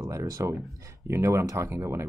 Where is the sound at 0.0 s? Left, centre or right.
Right.